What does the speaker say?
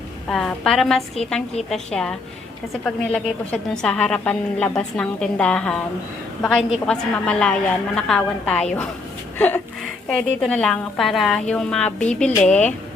Para mas kitang-kita siya. Kasi pag nilagay ko siya dun sa harapan labas ng tindahan, baka hindi ko kasi mamalayan, manakawan tayo. Kaya dito na lang para yung mga bibili,